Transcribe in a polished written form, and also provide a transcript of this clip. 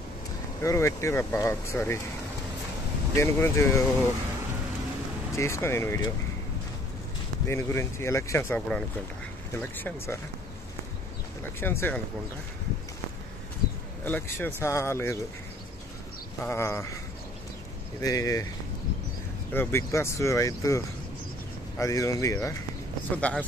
ఎవరు పెట్టిరబ్బా ఒకసారి దేని గురించి చేసిన నేను వీడియో, దీని గురించి ఎలక్షన్స్ అప్పుడు అనుకుంటా, ఎలక్షన్సే అనుకుంటా, ఎలక్షన్స్ లేదు, ఇదే ఏదో బిగ్ బాస్ రైతు అది ఇది ఉంది కదా, సో.